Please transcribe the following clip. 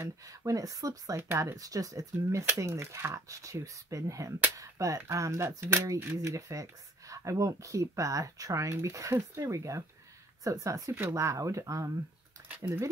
And when it slips like that, it's missing the catch to spin him. But that's very easy to fix. I won't keep trying because there we go. So it's not super loud in the video.